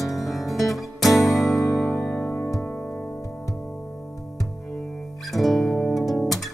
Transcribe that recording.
(no speech)